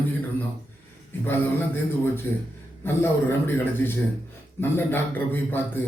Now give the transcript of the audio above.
இருந்தோம். இப்போ அதெல்லாம் தீர்ந்து போச்சு. நல்ல ஒரு ரெமடி கிடச்சிச்சு. நல்ல டாக்டரை போய் பார்த்து.